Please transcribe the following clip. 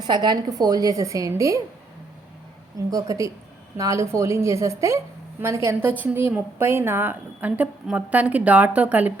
సగానికి ఫోల్డ్ చేసేసేయండి. ఇంకొకటి 4 ఫోల్డింగ్ చేసేస్తే మనకి ఎంత వచ్చింది, 34 అంటే మొత్తానికి డాట్తో కలిపి.